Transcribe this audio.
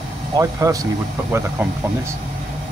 I personally would put WeatherComp on this.